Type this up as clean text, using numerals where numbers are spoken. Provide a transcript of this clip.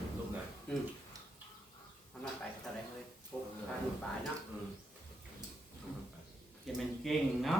ลูกไหน ทำมาไปก็เท่าไหร่เฮ้ย 6,000 ปลายเนาะ จะเป็นเก่งเนาะ